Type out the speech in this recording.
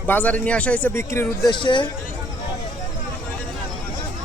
বাজারে নিয়ে আসা হয়েছে বিক্রির উদ্দেশ্যে।